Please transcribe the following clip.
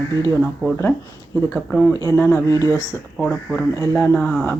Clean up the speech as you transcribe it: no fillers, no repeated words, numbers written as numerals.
Video நான் போடுறேன். இதுக்கப்புறம் என்னென்ன வீடியோஸ் போட போகிறேன் எல்லாம் நான்.